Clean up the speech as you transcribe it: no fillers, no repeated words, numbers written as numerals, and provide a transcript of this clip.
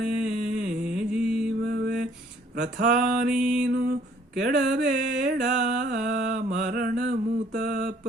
ಜೀವವೇ, ವೃಥಾ ನೀನು ಕೆಡಬೇಡ, ಮರಣಮು ತಪ್ಪ.